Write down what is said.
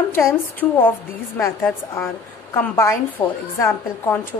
Sometimes two of these methods are combined, for example, contour.